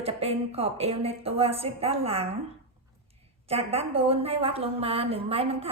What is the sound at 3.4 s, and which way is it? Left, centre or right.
A woman's voice, right.